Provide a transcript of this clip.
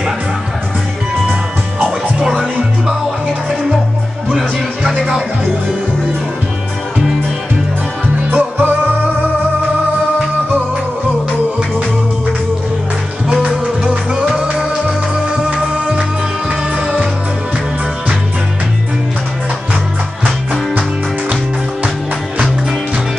Awa' citola ni tibawa kita kanimo, bunasi kateka.